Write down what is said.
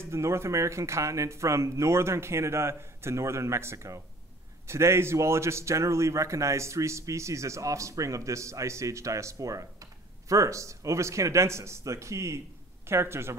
The North American continent from northern Canada to northern Mexico. Today, zoologists generally recognize three species as offspring of this Ice Age diaspora. First, Ovis canadensis, the key characters of